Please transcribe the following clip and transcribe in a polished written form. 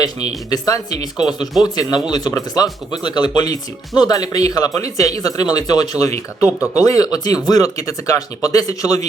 Безпечній дистанції військовослужбовці на вулицю Братиславську викликали поліцію. Ну, далі приїхала поліція і затримали цього чоловіка. Тобто, коли оці виродки ТЦКшні по 10 чоловік.